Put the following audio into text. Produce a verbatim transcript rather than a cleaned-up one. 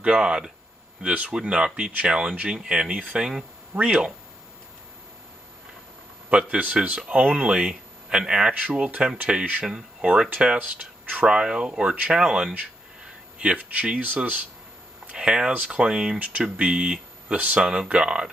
God, this would not be challenging anything real. But this is only an actual temptation or a test, trial, or challenge if Jesus has claimed to be the Son of God.